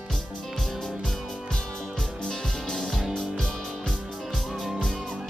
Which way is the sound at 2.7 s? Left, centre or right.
Centre.